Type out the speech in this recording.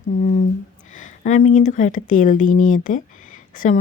আর আমি কিন্তু খুব একটা তেল দিইনি এতে।